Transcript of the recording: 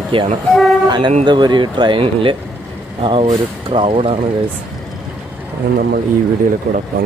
അനന്തപുരി ട്രെയിനിൽ ആ ഒരു ക്രൗഡാണ് ഗൈസ് നമ്മൾ ഈ വീഡിയോയിൽ കൂടെ.